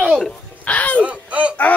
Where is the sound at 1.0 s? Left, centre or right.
Right.